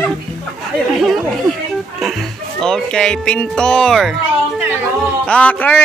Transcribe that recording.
Okay, pintor. Ah, correct.